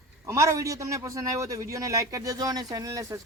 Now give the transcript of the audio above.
અમારો વિડીયો તમને પસંદ આવ્યો તો વિડીયોને લાઈક કરી દેજો અને ચેનલને.